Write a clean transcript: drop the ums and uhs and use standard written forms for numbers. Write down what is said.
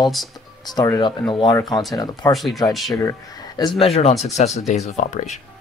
Started up and the water content of the partially dried sugar is measured on successive days of operation.